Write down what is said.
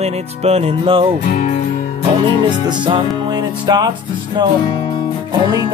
When it's burning low. Only miss the sun when it starts to snow. Only.